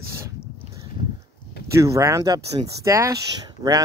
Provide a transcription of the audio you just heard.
Do roundups and stash.